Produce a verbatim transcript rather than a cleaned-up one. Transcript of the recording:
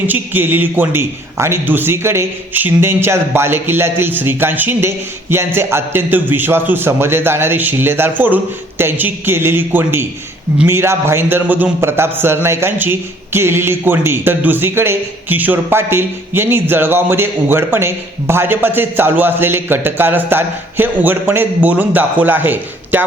केलेली कोंडी आणि दुसरीकडे शिंदेंच्याच बालेकिल्ल्यातील श्रीकांत शिंदे यांचे अत्यंत विश्वासू समजले जाणारे शिलेदार फोडून त्यांची केलेली कोंडी, मीरा भाईंदरमधून प्रताप सरनाईकांची केलेली कोंडी, तर दुसरीकडे किशोर पाटील यांनी जळगावमध्ये उघडपणे भाजपाचे चालू असलेले कटकारस्थान हे उघडपणे बोलून दाखवलं आहे. त्या.